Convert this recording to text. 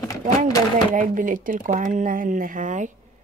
وعندنا زي العلبة اللي قلتلكوا عنها إن هاي.